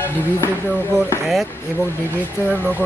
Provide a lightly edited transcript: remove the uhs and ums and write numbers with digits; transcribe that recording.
নিবেদিতানগর 1 এবং নিবেদিতানগর।